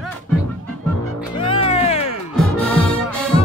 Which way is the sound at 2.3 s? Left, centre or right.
Centre.